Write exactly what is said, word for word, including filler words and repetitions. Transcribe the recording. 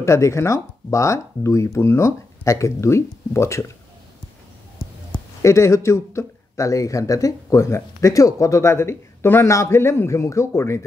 দেখে নাও, বা দুই পূর্ণ একের দুই বছর। এটাই হচ্ছে উত্তর। তাহলে এখানটাতে করে নাও, দেখছো কত তাড়াতাড়ি, তোমরা না ফেলে মুখে মুখেও করে নিতে।